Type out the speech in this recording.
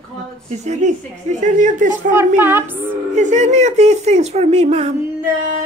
Is any of this for me? Is any of these things for me, Mom? No.